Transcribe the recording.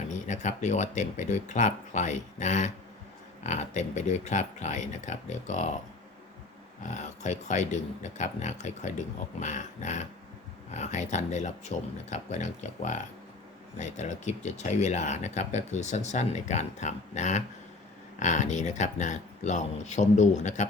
นี้นะครับเรียกว่าเต็มไปด้วยคราบไคลนะ เต็มไปด้วยคราบไคลนะครับเดี๋ยวก็ ค่อยๆดึงนะครับนะค่อยๆดึงออกมานะ ให้ท่านได้รับชมนะครับก็เนื่องจากว่า ในแต่ละคลิปจะใช้เวลานะครับก็คือสั้นๆในการทำนะ นี่นะครับนะลองชมดูนะครับ